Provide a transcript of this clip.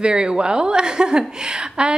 Very well.